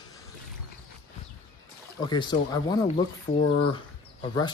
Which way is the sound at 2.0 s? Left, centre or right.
Centre.